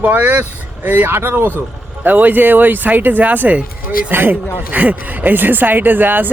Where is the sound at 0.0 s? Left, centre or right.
Right.